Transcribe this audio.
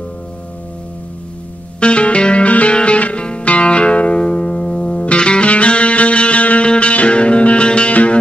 (no speech)